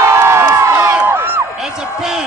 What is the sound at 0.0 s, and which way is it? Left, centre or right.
Crowd, right.